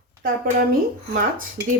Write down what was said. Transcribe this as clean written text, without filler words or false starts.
তারপর আমি মাছ দিয়ে।